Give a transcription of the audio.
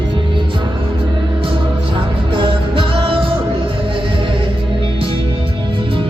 잠깐 나올래.